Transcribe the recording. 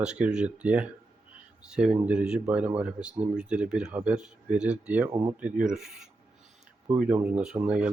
Asgari ücretliye sevindirici bayram arifesinde müjdeli bir haber verir diye umut ediyoruz. Bu videomuzun da sonuna geldik.